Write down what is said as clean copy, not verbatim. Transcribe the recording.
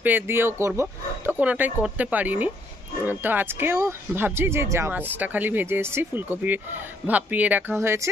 দিয়েও করব, তো কোনোটাই করতে পারিনি। তো আজকেও ভাবছি যে যা মাছটা খালি ভেজে এসেছি, ফুলকপি ভাপিয়ে রাখা হয়েছে।